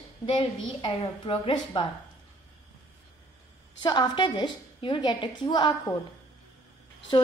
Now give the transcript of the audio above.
There will be a progress bar. So after this, you will get a QR code. So